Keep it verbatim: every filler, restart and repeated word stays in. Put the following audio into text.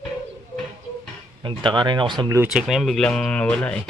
Nagtaka rin ako sa blue check na yun, biglang nawala eh.